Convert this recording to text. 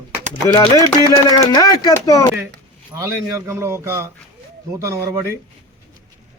వర్ధిల్లాలి బీర్లయ్య గారి నాయకత్వం. ఆలయ నియోజకవర్గంలో ఒక నూతన ఒరవడి.